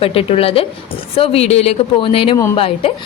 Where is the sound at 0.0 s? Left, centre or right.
Left.